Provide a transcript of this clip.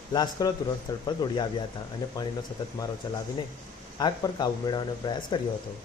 લાશ્કરો તુરંત સ્થળ પર દોડી આવ્યા હતા અને પાણીનો સતત મારો ચલાવીને આગ પર કાબૂ મેળવવાનો પ્રયાસ કર્યો હતો.